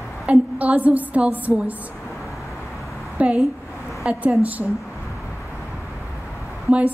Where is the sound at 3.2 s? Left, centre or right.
Right.